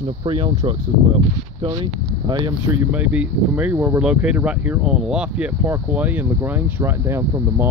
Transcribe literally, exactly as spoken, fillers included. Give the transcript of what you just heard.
Of pre-owned trucks as well. Tony, I am sure you may be familiar where we're located, right here on Lafayette Parkway in LaGrange, right down from the mall.